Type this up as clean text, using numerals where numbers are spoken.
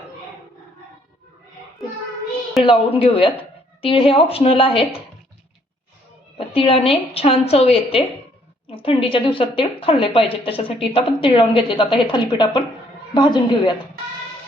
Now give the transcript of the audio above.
लावून घेऊयात. तीळ हे ऑप्शनल आहेत, पण तिळाने छान चव येते. थंडीच्या दिवसात तीळ खाल्ले पाहिजेत, त्याच्यासाठी इथं आपण तीळ लावून घेतलेत. आता हे थालीपीठ आपण भाजून घेऊयात.